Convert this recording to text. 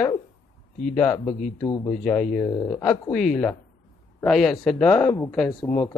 Tidak begitu berjaya. Akuilah. Rakyat sedar bukan semua.